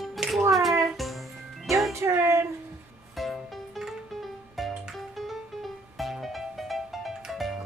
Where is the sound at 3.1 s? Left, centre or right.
Centre.